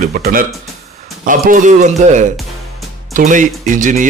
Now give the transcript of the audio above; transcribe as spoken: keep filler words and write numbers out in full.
ஈடுபட்டனர். அப்போது வந்த துணை இன்ஜினியர்.